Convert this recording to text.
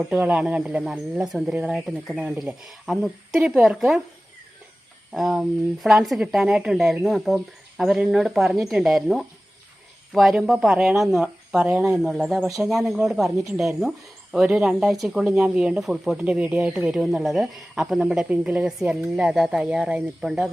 പോട്ടുകളാണ് കണ്ടില്ലേ, നല്ല സുന്ദരികളായിട്ട് നിൽക്കുന്നത് കണ്ടില്ലേ. അന്ന് ഒത്തിരി പേർക്ക് പ്ലാന്റ്സ് കിട്ടാനായിട്ടുണ്ടായിരുന്നു. അപ്പം അവരെന്നോട് പറഞ്ഞിട്ടുണ്ടായിരുന്നു വരുമ്പോൾ പറയണം എന്നുള്ളത്. പക്ഷേ ഞാൻ നിങ്ങളോട് പറഞ്ഞിട്ടുണ്ടായിരുന്നു ഒരു രണ്ടാഴ്ചക്കുള്ളിൽ ഞാൻ വീണ്ടും ഫുൾ പോട്ടിന്റെ വീഡിയോ ആയിട്ട് വരുമെന്നുള്ളത്. അപ്പം നമ്മുടെ പിങ്ക് ലെഗസി എല്ലാം അതാ തയ്യാറായി നിൽപ്പുണ്ട്.